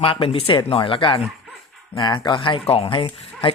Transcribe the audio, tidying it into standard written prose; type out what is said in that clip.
มากเป็นพิเศษหน่อยละกัน นะก็ให้กล่องให้